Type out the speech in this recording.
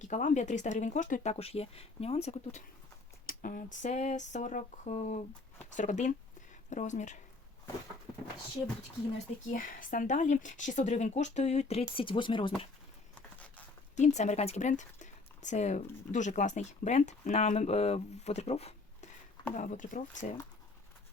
Columbia, 300 гривень коштують, також є нюансик тут. Це 40, 41 розмір. Ще будуть кіни ось такі сандалі. 600 гривень коштують, 38 розмір. Кін — це американський бренд. Це дуже класний бренд на waterproof. Да, waterproof це.